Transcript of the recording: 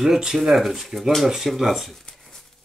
Слет Челябинске, номер 17.